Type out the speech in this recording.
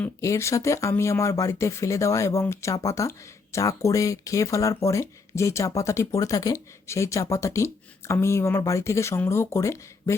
এর সাথে আমি আমার বাড়িতে ফেলে দেওয়া এবং চা পাতা, চা করে খেয়ে ফেলার পরে যেই চা পাতাটি পড়ে থাকে সেই চা পাতাটি আমি আমার বাড়ি থেকে সংগ্রহ করে বেশ।